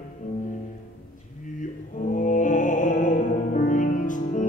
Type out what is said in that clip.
Die Augen.